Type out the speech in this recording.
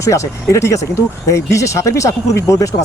আসে, এটা ঠিক আছে, কিন্তু এই বিষের সাপের বিষ আর কুকুর বিষ বেশ কম।